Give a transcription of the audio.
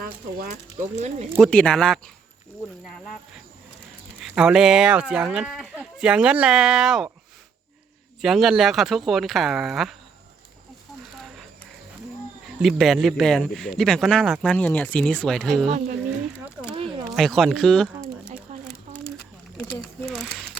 เพราะว่าตกเงินไหม กุฏิน่ารัก อู้นี่น่ารัก เอาแล้วเสียเงิน เสียเงินแล้ว เสียเงินแล้วค่ะทุกคนค่ะ ริบแบนริบแบนริบแบนก็น่ารักนะเนี่ยเนี่ยสีนี้สวยเธอ ไอคอนก็มี ไอคอนคือ ไอคอนไอคอนไอเจสนี่บ่